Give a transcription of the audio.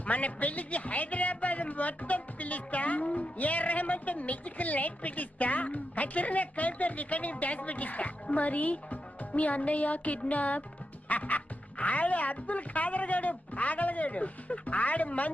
మన పెళ్లికి హైదరాబాద్ మొత్తం పిలుస్తా, ఏ రెహమాన్ తో మ్యూజికల్ నైట్ పెట్టిస్తా, కత్రినా కైఫ్ తో రికార్డింగ్ డాన్స్ పెట్టిస్తా. మరి మీ అన్నయ్య కిడ్నాప్? ఆడు అబ్దుల్ ఖాదర్ గాడు పాగలగాడు. ఆడు.